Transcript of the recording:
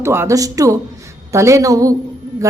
ಆದಷ್ಟು ತಲೆನೋವು.